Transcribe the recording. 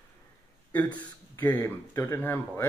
It's game Tottenham.